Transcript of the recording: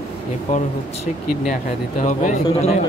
এরপর হচ্ছে কিডনি আঁকায় দিতে হবে এখানে।